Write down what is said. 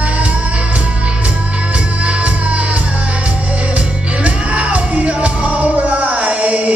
And I'll be alright.